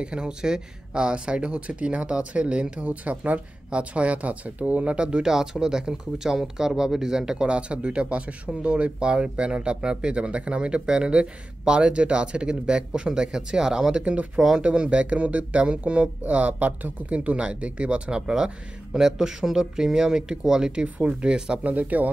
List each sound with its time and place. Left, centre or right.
0.0 s speech: centre
14.0 s speech: right
21.6 s speech: right